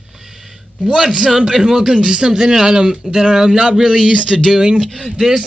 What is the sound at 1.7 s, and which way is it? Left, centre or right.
Speech, centre.